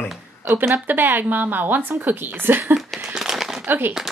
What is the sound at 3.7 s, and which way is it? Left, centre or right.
Speech, right.